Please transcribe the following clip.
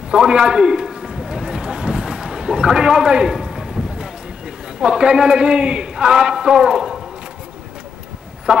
सोनिया जी वो खड़ी हो गई और कहने लगी, आप तो सब।